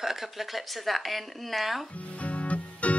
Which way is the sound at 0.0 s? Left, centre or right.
Centre.